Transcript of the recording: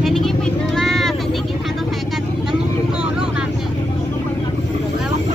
Niki 17, niki 150, telu loro kabeh.